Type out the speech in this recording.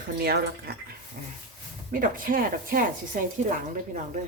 ข้าวเหนียวแล้วค่ะ มีดอกแค่ดอกแค่สิใส่ที่หลังเด้อพี่น้องเด้อ